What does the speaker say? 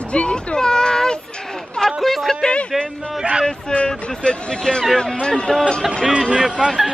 Ако искате! Ден на 10 декември в момента и ние пак.